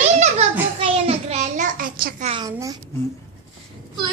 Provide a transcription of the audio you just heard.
Kanina ba po kayo nagrelo at saka ano?